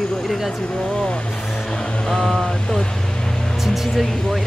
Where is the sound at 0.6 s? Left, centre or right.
Left.